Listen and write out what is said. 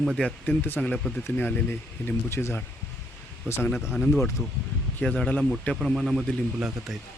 मध्ये अत्यंत चांगल्या पद्धतीने आलेले हे लिंबूचे झाड व सांगण्यात आनंद वाटतो की या झाडाला मोठ्या प्रमाणामध्ये लिंबू लागत आहेत.